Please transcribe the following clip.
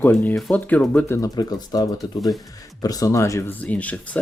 Прикольні фотки робити, наприклад, ставити туди персонажів з інших.